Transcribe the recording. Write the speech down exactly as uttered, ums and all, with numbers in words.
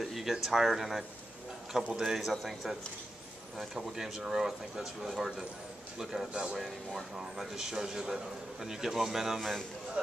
You get tired in a couple days. I think that a couple games in a row, I think that's really hard to look at it that way anymore. Um, that just shows you that when you get momentum and